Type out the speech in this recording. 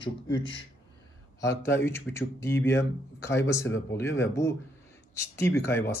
3 hatta 3.5 dBm kayba sebep oluyor ve bu ciddi bir kayıp.